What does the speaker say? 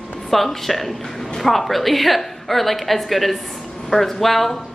function properly or like as good as or as well.